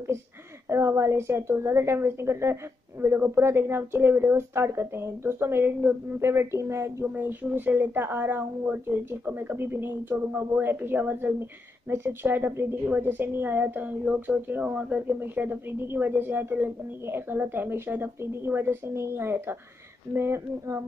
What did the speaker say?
किस हवाले से है। तो ज़्यादा टाइम वेस्ट नहीं करता, वीडियो को पूरा देखना। चलिए वीडियो को स्टार्ट करते हैं। दोस्तों, मेरी जो फेवरेट टीम है जो मैं शुरू से लेता आ रहा हूँ और जिसको मैं कभी भी नहीं छोड़ूंगा वो है पेशावर ज़ल्मी। मैं सिर्फ शाहिद अफरीदी की वजह से नहीं आया था। लोग सोच रहे हो अगर कि मैं शाहिद अफरीदी की वजह से आया था, लेकिन ये गलत है। मैं शाहिद अफरीदी की वजह से नहीं आया था। मैं